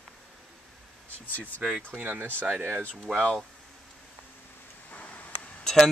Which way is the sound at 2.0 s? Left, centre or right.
Right.